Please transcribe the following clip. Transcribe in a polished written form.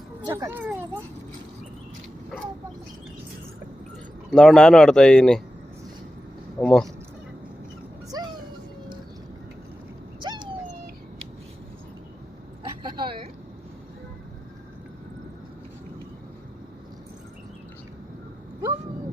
ನಾವು ನಾನು ಆಡ್ತಾ ಇದ್ದೀನಿ ಅಮ್ಮ.